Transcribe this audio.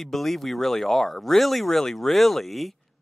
Believe we really are. Really, really, really.